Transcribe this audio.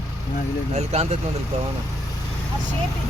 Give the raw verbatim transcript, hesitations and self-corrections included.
ಅಲ್ಲಿ ಕಾಣ್ತೈತಿ ನೋಡ್ರಿ ಪವನ. ಶೇಪ್.